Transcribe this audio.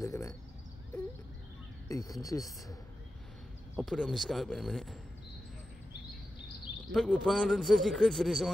Look at that. You can just... I'll put it on my scope in a minute. People pay 150 quid for this.